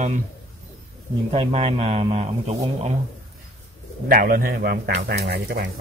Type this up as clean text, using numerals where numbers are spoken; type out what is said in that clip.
Những cây mai mà ông chủ ông đào lên ha và ông tạo tàn lại cho các bạn.